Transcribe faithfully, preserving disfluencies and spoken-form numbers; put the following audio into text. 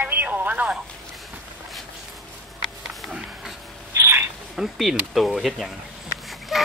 วิดีโอมาโหลด มันปิ่นโตเฮ็ดหยัง